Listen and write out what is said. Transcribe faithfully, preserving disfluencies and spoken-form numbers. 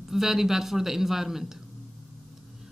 Very bad for the environment.